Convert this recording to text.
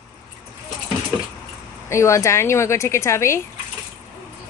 Are you all done? You want to go take a tubby?